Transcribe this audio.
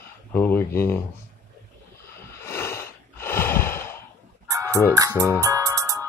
Hooligans. Flexing.